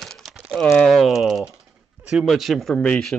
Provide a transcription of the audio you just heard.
Oh, too much information.